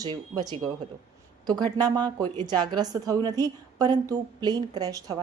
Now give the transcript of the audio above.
જીવ બચી ગયો હતો. તો ઘટનામાં કોઈ ઇજાગ્રસ્ત થયું નથી, પરંતુ પ્લેન ક્રેશ થવા.